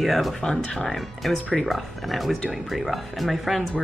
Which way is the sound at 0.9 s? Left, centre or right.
Centre.